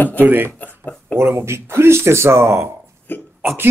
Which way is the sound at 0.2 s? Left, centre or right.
Right.